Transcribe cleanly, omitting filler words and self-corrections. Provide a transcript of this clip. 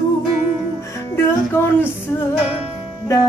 Đứa con xưa đã.